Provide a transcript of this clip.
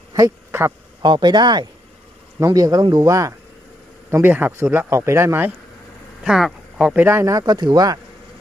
ให้ขับออกไปได้ น้องเบียร์ก็ต้องดูว่า น้องเบียร์หักสุดแล้วออกไปได้ไหม ถ้าออกไปได้นะ ก็ถือว่า